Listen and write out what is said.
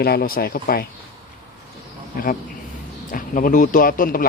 เวลาเราใส่เข้าไป นะครับ เรามาดูตัวต้นตำรับ